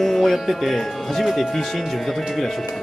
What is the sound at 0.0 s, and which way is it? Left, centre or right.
Speech, centre.